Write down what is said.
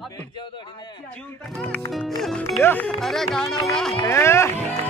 अरे गाना गा।